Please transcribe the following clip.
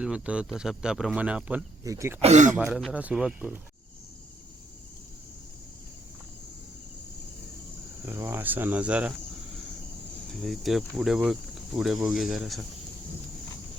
मग तसं त्याप्रमाणे आपण एक एक आळाना बाहेर जरा सुरुवात करू. सर्व असा नजारा इथे. पुढे बघ, पुढे बघूया जरासा.